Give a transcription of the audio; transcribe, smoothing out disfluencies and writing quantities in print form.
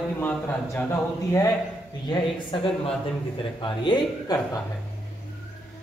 की मात्रा ज्यादा होती है तो यह एक सघन माध्यम की तरह कार्य करता है।